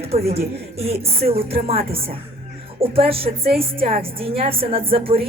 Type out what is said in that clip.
Відповіді і силу триматися. Уперше цей стяг здійнявся над Запоріжжям.